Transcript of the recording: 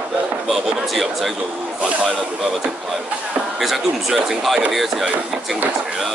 咁啊，我今次又唔使做反派啦，做翻個正派啦。其實都唔算係正派嘅，呢一次係亦正亦邪啦。